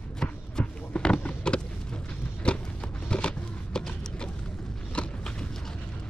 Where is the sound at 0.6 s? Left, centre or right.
Left.